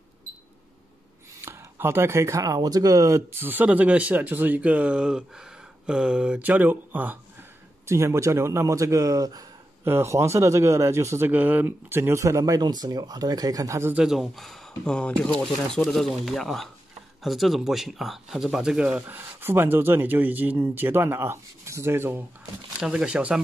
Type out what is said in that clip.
好，大家可以看啊，我这个紫色的这个线就是一个交流啊，正弦波交流。那么这个黄色的这个呢，就是这个整流出来的脉动直流啊。大家可以看，它是这种，就和我昨天说的这种一样啊，它是这种波形啊，它是把这个副半周这里就已经截断了啊，就是这种像这个小三。